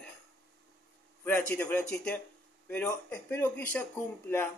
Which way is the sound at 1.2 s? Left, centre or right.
Centre.